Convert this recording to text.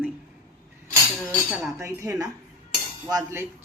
नाही. तर चला, आता इथे ना वाजले.